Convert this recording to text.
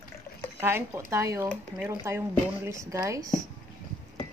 Kain po tayo. Meron tayong boneless, guys.